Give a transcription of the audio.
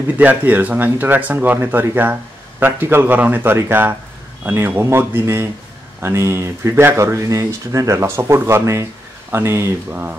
विद्यार्थीहरूसँग interaction गर्ने तरिका, practical गराउने तरिका, अनि होमवर्क दिने, अनि फिडब्याकहरू लिने, स्टुडेन्टहरूलाई सपोर्ट गर्ने, अनि।